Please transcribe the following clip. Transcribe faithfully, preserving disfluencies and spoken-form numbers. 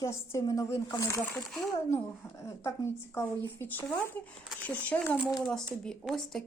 Я з цими новинками захопила, ну, так мені цікаво їх відшивати, що ще замовила собі ось такі.